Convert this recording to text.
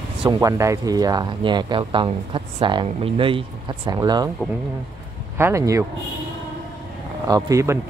Xung quanh đây thì nhà cao tầng, khách sạn mini, khách sạn lớn cũng khá là nhiều. Ở phía bên.